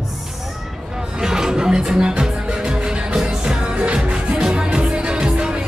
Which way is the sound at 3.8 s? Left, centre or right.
Right.